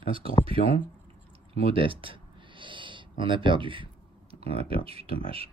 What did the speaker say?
Un scorpion. Modeste. On a perdu. On a perdu, dommage.